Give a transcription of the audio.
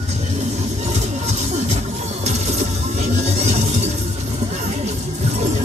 (no speech)